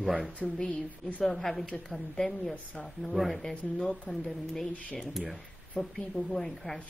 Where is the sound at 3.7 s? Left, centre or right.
Left.